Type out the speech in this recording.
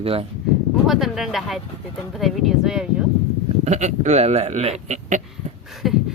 હું તને દંડા હાથ દીધો, તમે બધા વિડીયો જોઈ આવજો. લે લે લે.